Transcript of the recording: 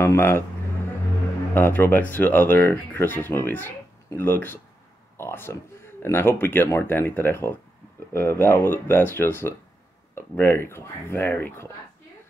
Throwbacks to other Christmas movies. It looks awesome. And I hope we get more Danny Trejo. That's just very cool. Very cool.